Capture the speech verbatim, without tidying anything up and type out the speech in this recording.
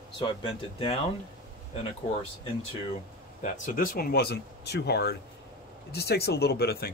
So I bent it down and of course into that. So this one wasn't too hard. It just takes a little bit of thinking.